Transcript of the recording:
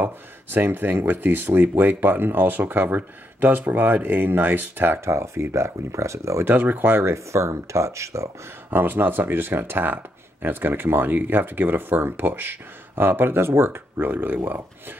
Same thing with the sleep wake button, also covered. Does provide a nice tactile feedback when you press it, though. It does require a firm touch, though. It's not something you're just going to tap and it's going to come on. You have to give it a firm push. But it does work really, really well.